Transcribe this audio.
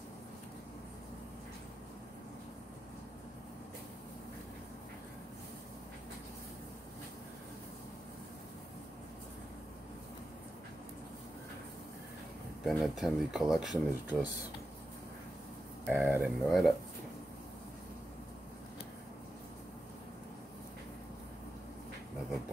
Benintendi collection is just adding right up. Another.